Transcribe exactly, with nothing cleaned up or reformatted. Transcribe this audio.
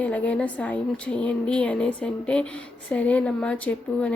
ఎలాగైనా సాయం చేయండి అనేసి అంటే, సరేనమ్మా చెప్పు అని.